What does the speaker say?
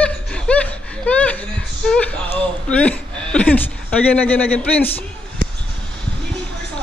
Prince, again, again, again, Prince.